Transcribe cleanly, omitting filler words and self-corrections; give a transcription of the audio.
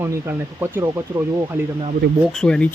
નીકાળ નાખ્યો. કચરો કચરો જુઓ ખાલી તમે, આ બધું બોક્સ હોય નીચે.